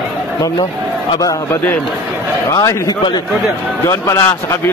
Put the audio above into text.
Ma'am, no? Aba din. Ay, doon pala sa kabila.